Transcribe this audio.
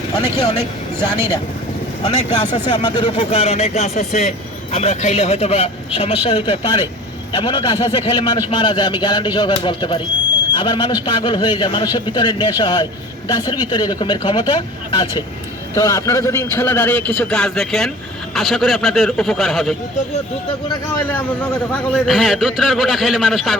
অনেকে অনেক জানি না, অনেক গাছ আছে আমাদের উপকার, অনেক গাছ আছে আমরা খাইলে হয়তো বা সমস্যা হইতে পারে। এমনও গাছ আছে খাইলে মানুষ মারা যায়, আমি গ্যারান্টি সহকারে বলতে পারি। আবার মানুষ পাগল হয়ে যায়, মানুষের ভিতরে নেশা হয়, গাছের ভিতরে এরকমের ক্ষমতা আছে। তো আপনারা যদি ইনশাল্লাহ দাঁড়িয়ে কিছু গাছ দেখেন, আশা করি আপনাদের উপকার হবে। হ্যাঁ, দুধটার গোটা খাইলে মানুষ পাগল।